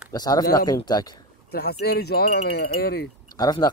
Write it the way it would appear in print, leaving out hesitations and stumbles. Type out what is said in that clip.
بس عرفنا قيمتك. تلحس ايري جوان أنا ايري. عرفنا.